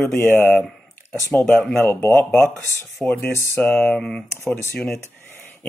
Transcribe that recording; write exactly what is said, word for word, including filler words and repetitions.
Will be a, a small metal box for this, um, for this unit.